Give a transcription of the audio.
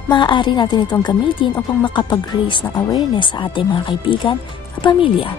Maaari natin itong gamitin upang makapag-raise ng awareness sa ating mga kaibigan, kapamilya.